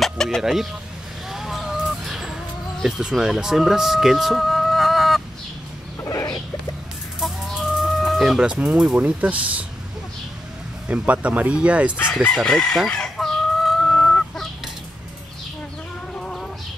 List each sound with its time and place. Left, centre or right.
0.0 s a sound: centre
0.4 s speech: centre
1.3 s a sound: centre
2.8 s speech: centre
6.0 s chicken: left
7.2 s chicken: centre
8.1 s speech: centre
10.9 s speech: centre
12.4 s crowing: centre
12.9 s chicken: centre
16.2 s chicken: centre